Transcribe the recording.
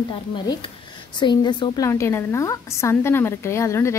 Turmeric. So இந்த சோப்பில் வந்துட்டு என்னதுன்னா சந்தனம் இருக்கு இல்லையா, அதில் வந்து.